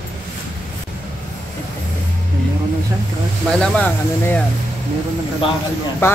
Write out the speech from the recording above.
Meron ng siyang crush. Malamang, ano na yan? Meron ng Bakal niya.